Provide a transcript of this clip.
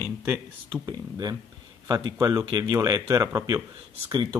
Stupende. Infatti quello che vi ho letto era proprio scritto.